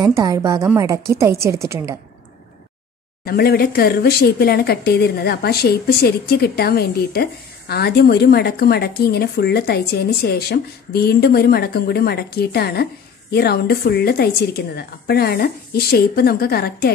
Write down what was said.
ഞാൻ താഴ്ഭാഗം മടക്കി തയ്ച്ചെടുത്തിട്ടുണ്ട്. നമ്മളിവിടെ കർവ് ഷേപ്പിലാണ് കട്ട് ചെയ്തിരുന്നത്. അപ്പോൾ ആ ഷേപ്പ് ശരിക്ക് കിട്ടാൻ വേണ്ടിയിട്ട് ആദ്യം ഒരു മടക്ക് മടക്കി ഇങ്ങനെ ഫുള്ള് തയ്ച്ചതിന് ശേഷം വീണ്ടും ഒരു മടക്കും കൂടി മടക്കിയിട്ടാണ് ഈ റൗണ്ട് ഫുള്ള് തയ്ച്ചിരിക്കുന്നത്. അപ്പോഴാണ് ഈ ഷേപ്പ് നമുക്ക് കറക്റ്റ്.